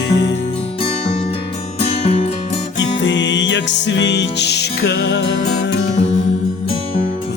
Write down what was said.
І ти, як свічка.